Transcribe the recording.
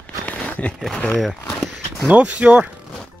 Ну все.